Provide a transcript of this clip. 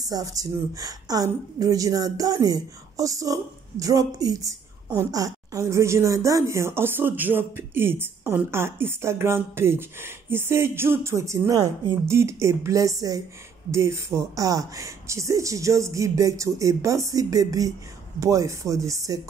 Afternoon, and Regina Daniels also dropped it on her Instagram page. He said June 29 indeed a blessed day for her. She said she just give birth to a bouncy baby boy for the second.